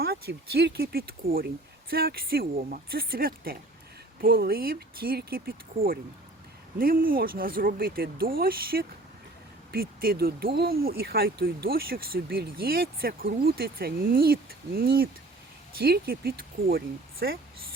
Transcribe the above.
Томатів тільки під корінь. Це аксіома, це святе. Полив тільки під корінь. Не можна зробити дощик, піти додому і хай той дощик собі лється, крутиться. Ніт, ніт. Тільки під корінь. Це.